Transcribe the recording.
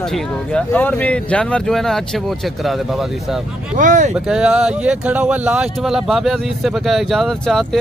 ठीक हो गया। और भी जानवर जो है ना अच्छे वो चेक करा दे बाबा जी साहब। बकाया ये खड़ा हुआ लास्ट वाला बाबा अजीज से बकाया इजाजत चाहते।